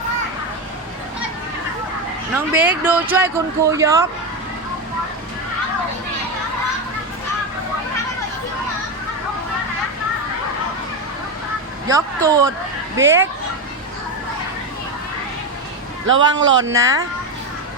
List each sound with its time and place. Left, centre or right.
2.3 s speech: centre
11.9 s speech: centre
16.0 s speech: right
16.7 s speech: centre